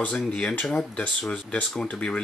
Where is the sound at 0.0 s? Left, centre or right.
Left.